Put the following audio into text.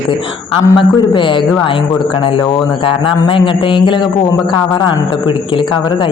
അമ്മക്കൊരു bag വാങ്ങി കൊടുക്കണല്ലോ എന്ന്. കാരണം അമ്മ എങ്ങോട്ടെങ്കിലൊക്കെ പോകുമ്പോൾ കവറാണ് കേട്ടോ പിടിക്കൽ. കവറ്.